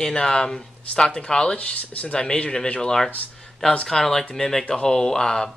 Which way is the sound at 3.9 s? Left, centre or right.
Centre.